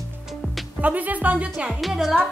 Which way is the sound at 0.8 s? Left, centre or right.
Right.